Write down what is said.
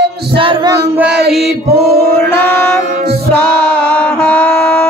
सर्वं वै पूर्णं स्वाहा।